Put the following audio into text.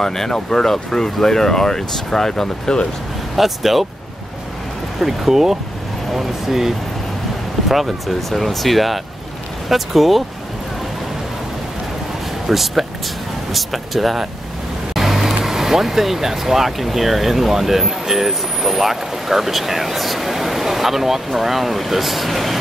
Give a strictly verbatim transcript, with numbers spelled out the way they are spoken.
And Alberta approved later are inscribed on the pillars. That's dope. That's pretty cool. I want to see the provinces. I don't see that. That's cool. Respect. Respect to that. One thing that's lacking here in London is the lack of garbage cans. I've been walking around with this.